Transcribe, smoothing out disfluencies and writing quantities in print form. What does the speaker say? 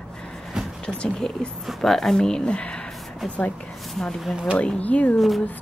just in case. But I mean, it's like not even really used.